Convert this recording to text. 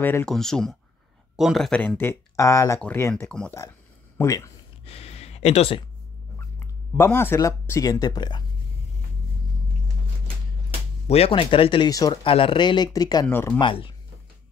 Ver el consumo con referente a la corriente como tal. Muy bien. Entonces, vamos a hacer la siguiente prueba. Voy a conectar el televisor a la red eléctrica normal.